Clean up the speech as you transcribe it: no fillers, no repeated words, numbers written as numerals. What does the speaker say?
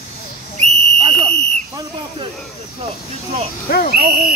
Eyes up. Find the ball carrier. Get truck. Get truck. No hands.